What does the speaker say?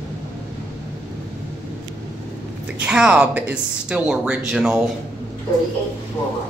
The cab is still original. 38th floor.